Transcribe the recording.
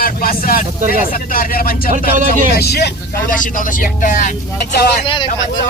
65, 1370, 1375, 1400, 1400, 1400 एकटा 55, 55.